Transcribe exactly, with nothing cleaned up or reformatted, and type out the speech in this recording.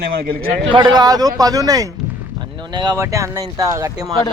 ఒక్కటి కాదు, పది ఉన్నాయి. అన్ని ఉన్నాయి కాబట్టి అన్న ఇంత గట్టి మాట్లాడు.